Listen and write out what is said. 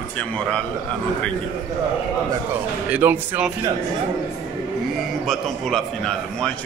Soutien moral à notre équipe. D'accord. Et donc, vous serez en finale? Nous nous battons pour la finale. Moi, je